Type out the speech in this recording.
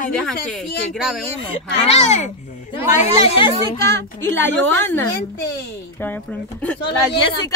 Y dejan que grabe uno. Ahí la Jessica y la Joana. Que vaya a preguntar. La Jessica.